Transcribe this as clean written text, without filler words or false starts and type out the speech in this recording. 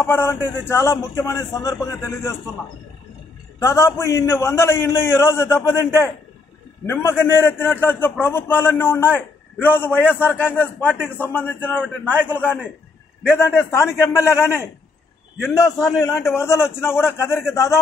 కాపాడాలంటే ఇది చాలా ముఖ్యమైన సందర్భంగా తెలియజేస్తున్నా. దాదాపు ఇన్ని వందల ఇండ్లు ఈ రోజు దెబ్బతింటే నిమ్మక నీరెత్తినట్లు ప్రభుత్వాలన్నీ ఉన్నాయి. ఈరోజు వైఎస్ఆర్ కాంగ్రెస్ పార్టీకి సంబంధించినటువంటి నాయకులు కానీ లేదంటే స్థానిక ఎమ్మెల్యే కానీ ఎన్నోసార్లు ఇలాంటి వరదలు వచ్చినా కూడా కదిరికి దాదాపు.